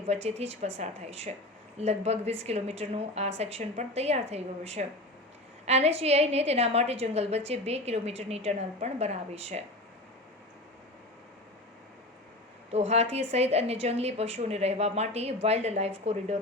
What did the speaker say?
વચ્ચેથી જ પસાર થાય છે. લગભગ 20 કિલોમીટરનું આ સેક્શન પણ તૈયાર થઈ ગયું છે. એનએચએઆઈને તેના માટે જંગલ વચ્ચે 2 કિલોમીટરની ટનલ પણ બનાવી છે. તો હાથી સહિત અન્ય જંગલી પશુઓને રહેવા માટે wild life corridor.